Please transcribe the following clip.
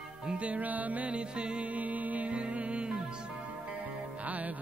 And there are many things I've